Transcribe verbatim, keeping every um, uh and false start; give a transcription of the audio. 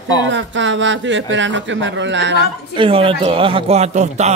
Lo acaba, estoy esperando que me rolara. Hijo de toda esa cosa tostada.